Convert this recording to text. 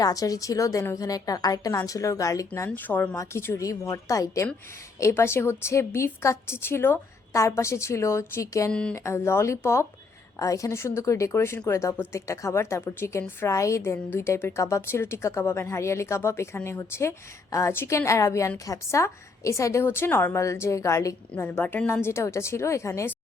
আচারি ছিল। দেন ওইখানে আরেকটা নান ছিল, গার্লিক নান, শর্মা, খিচুড়ি, ভর্তা আইটেম। এই পাশে হচ্ছে বিফ কাচ্চি ছিল, তার পাশে ছিল চিকেন ললিপপ। এখানে সুন্দর করে ডেকোরেশন করে দাও প্রত্যেকটা খাবার। তারপর চিকেন ফ্রাই, দেন দুই টাইপের কাবাব ছিল, টিক্কা কাবাব অ্যান্ড হারিয়ালি কাবাব। এখানে হচ্ছে চিকেন অ্যারাবিয়ান খ্যাপসা। এই সাইডে হচ্ছে নর্মাল যে গার্লিক মানে বাটার নান যেটা, ওইটা ছিল এখানে।